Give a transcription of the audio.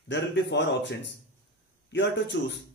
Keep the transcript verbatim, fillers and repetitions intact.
There will be four options. You have to choose.